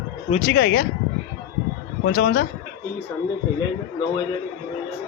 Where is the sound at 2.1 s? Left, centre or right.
Left.